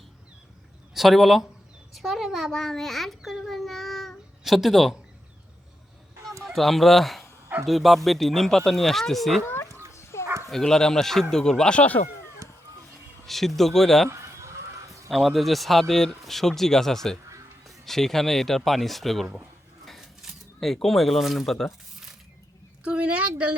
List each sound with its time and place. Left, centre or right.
0.9 s a child's voice: centre
3.2 s a sound: centre
6.4 s speech: centre
9.9 s dog: left
10.5 s speech: centre
13.2 s speech: centre
15.1 s speech: centre
19.8 s a sound: centre
20.8 s speech: centre
22.8 s speech: centre